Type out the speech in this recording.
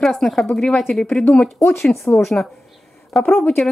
Красных обогревателей придумать очень сложно. Попробуйте.